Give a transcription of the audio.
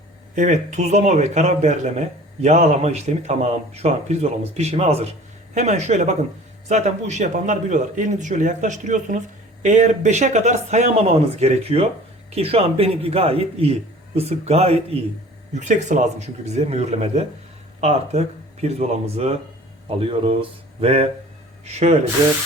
Evet, tuzlama ve karabiberleme, yağlama işlemi tamam. Şu an pirzolamız pişime hazır. Hemen şöyle bakın. Zaten bu işi yapanlar biliyorlar. Elinizi şöyle yaklaştırıyorsunuz. Eğer 5'e kadar sayamamanız gerekiyor. Ki şu an benimki gayet iyi. Isı gayet iyi. Yüksek ısı lazım çünkü bize mühürlemede. Artık pirzolamızı alıyoruz ve şöylece.